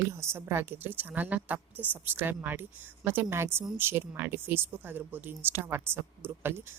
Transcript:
ಹೊಸಬರಾಗಿದ್ದರೆ ಚಾನಲ್ನ ತಪ್ಪದೆ ಸಬ್ಸ್ಕ್ರೈಬ್ ಮಾಡಿ ಮತ್ತು ಮ್ಯಾಕ್ಸಿಮಮ್ ಶೇರ್ ಮಾಡಿ, ಫೇಸ್ಬುಕ್ ಆಗಿರ್ಬೋದು, ಇನ್ಸ್ಟಾ, ವಾಟ್ಸಪ್ ಗ್ರೂಪಲ್ಲಿ.